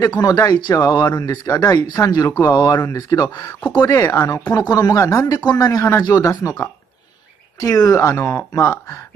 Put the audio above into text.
で、この第1話は終わるんですけど、第36話は終わるんですけど、ここで、この子供がなんでこんなに鼻血を出すのかっていう、まあ、